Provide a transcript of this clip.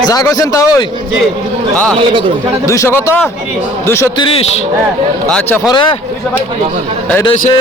যা কইছেন তা ওই। হ্যাঁ, 200 কত? 230। আচ্ছা, পরে এটা হচ্ছে।